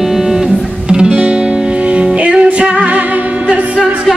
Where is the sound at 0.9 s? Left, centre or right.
Right.